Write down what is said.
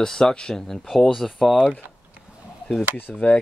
The suction and pulls the fog through the piece of vacuum.